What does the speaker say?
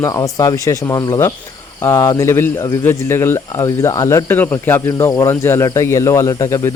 അവസ്ഥാവിശേഷമാണുള്ളത്. നിലവിൽ വിവിധ ജില്ലകളിൽ വിവിധ അലർട്ടുകൾ പ്രഖ്യാപിച്ചിട്ടുണ്ട്. Orange alert, yellow അലർട്ടൊക്കെ.